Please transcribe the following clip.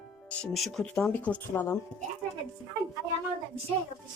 Şimdi şu kutudan bir kurtulalım. Evet. Ay, ayağıma da bir şey yapıştı.